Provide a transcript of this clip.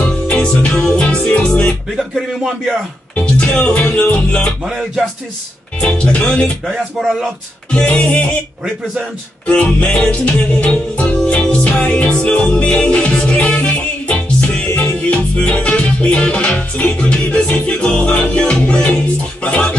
Yes, I know since then. Big up Kirimi Mwambia. You're no longer Manel Justice. Like money. Diaspora Locked. Represent. From man to man. That's why it's no mystery. Say you've hurt me. So it would be best if you go on your ways. My heart.